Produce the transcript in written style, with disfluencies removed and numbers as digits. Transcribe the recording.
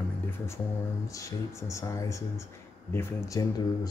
In different forms, shapes, and sizes, different genders.